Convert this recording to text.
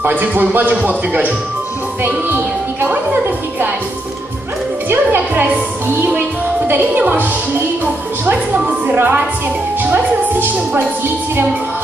Пойти твою мачеху отфигачить? Да нет, никого не надо фигачить. Просто сделай меня красивой, подари мне машину, желательно Мазерати, желательно с личным водителем.